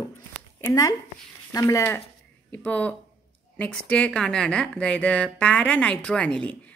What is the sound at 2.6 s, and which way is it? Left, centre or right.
A woman's voice, left.